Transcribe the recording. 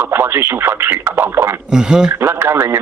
Kumasi Shoe Factory Abankwam na Ghana.